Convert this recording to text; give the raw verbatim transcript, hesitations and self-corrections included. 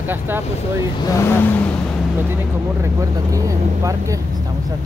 Acá está, pues hoy nada más lo tienen como un recuerdo aquí en un parque. Estamos aquí.